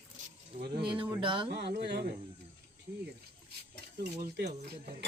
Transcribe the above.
নিয়ে নেবো ডাল। হ্যাঁ, আলু ভাজা হবে, ঠিক আছে, তো বলতে হবে ওটা।